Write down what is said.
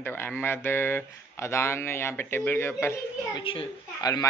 तो अहमद अदान यहाँ पे टेबल के ऊपर कुछ अलमारी।